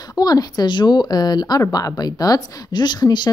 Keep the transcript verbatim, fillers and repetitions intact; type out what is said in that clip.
وغنحتاجوا الأربع بيضات، جوج خنيشات.